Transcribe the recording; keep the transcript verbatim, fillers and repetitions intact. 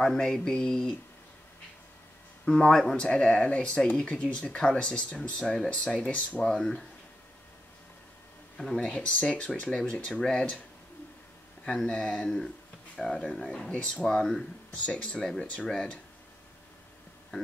I maybe might want to edit at a later date, you could use the color system. So let's say this one, and I'm gonna hit six, which labels it to red, and then I don't know, this one, six to label it to red, and